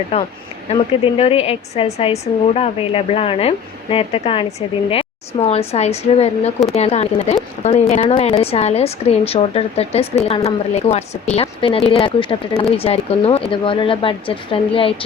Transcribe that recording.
കേട്ടോ. നമുക്കിതിന്റെ ഒരു XL സൈസും കൂടെ അവൈലബിൾ ആണ്. നേരത്തെ കാണിച്ചതിന്റെ സ്മോൾ സൈസിൽ വരുന്ന കുർത്തിയാണ് കാണിക്കുന്നത്. അപ്പോൾ നിങ്ങൾക്ക് ഏതാണോ വേണ്ടത് വെച്ചാൽ സ്ക്രീൻഷോട്ട് എടുത്തിട്ട് സ്ക്രീൻ കാണുന്ന നമ്പറിലേക്ക് വാട്സപ്പ് ചെയ്യാം. പിന്നെ വീഡിയോ എല്ലാവർക്കും ഇഷ്ടപ്പെട്ടിട്ടുണ്ടെന്ന് വിചാരിക്കുന്നു. ഇതുപോലുള്ള ബഡ്ജറ്റ് ഫ്രണ്ട്ലി ആയിട്ട്.